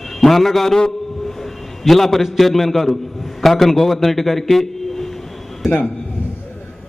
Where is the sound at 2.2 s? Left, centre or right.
Centre.